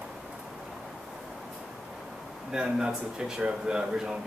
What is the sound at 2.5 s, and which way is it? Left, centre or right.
Speech, centre.